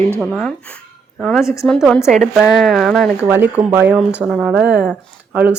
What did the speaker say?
அப்படின்னு சொன்னான். ஆனால் 6 மந்த் ஒன்ஸ் எடுப்பேன், ஆனால் எனக்கு வலிக்கும் பயம்னு சொன்னனால அவளுக்கு.